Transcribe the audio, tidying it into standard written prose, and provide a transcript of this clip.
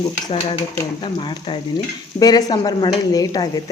ಉಪ್ಸಾರಾಗುತ್ತೆ ಅಂತ ಮಾಡ್ತಾಯಿದ್ದೀನಿ. ಬೇರೆ ಸಾಂಬಾರು ಮಾಡೋದು ಲೇಟ್ ಆಗುತ್ತೆ.